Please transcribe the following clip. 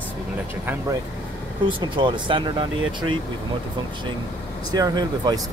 We have an electric handbrake. Cruise control is standard on the A3. We have a multifunctioning steering wheel with voice.